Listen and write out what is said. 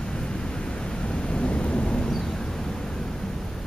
(no speech)